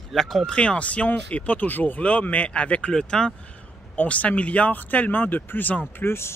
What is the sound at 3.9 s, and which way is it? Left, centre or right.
Speech, left.